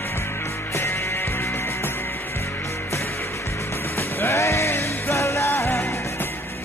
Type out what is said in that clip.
אין.